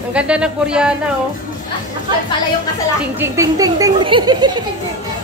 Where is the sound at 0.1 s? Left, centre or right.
Centre.